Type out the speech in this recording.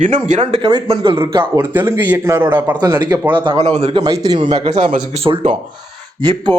இன்னும் 2 கமிட்மெண்ட்கள் இருக்கா. ஒரு தெலுங்கு இயக்குனரோட படத்தில் நடிக்க போல தகவலாக வந்திருக்கு. மைத்திரி மேக்கர்ஸ் நம்ம சொல்லிட்டோம். இப்போ